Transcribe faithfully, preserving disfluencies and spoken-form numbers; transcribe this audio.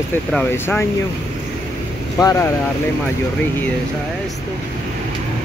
Este travesaño para darle mayor rigidez a esto.